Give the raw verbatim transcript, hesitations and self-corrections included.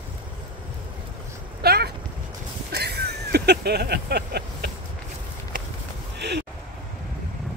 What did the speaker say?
Ah!